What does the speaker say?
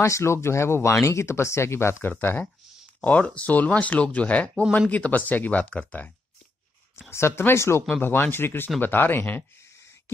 श्लोक जो है वो वाणी की तपस्या की बात करता है और 16वां श्लोक जो है वो मन की तपस्या की बात करता है। 17वें श्लोक में भगवान श्री कृष्ण बता रहे हैं।